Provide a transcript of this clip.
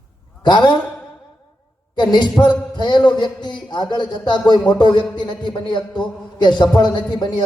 કારણ કે નિષ્ફળ થયેલો વ્યક્તિ આગળ જતા કોઈ મોટો વ્યક્તિ નથી બની શકતો કે સફળ નથી બની.